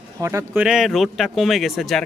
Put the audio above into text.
হঠাৎ করে রোদটা কমে গেছে, যার